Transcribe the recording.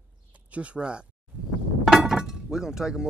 Just right. We're going to take them.